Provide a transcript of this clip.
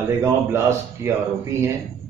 Malegaon blast के आरोपी हैं।